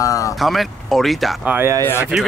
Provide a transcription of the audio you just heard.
Comment ahorita. Oh, yeah, yeah. If you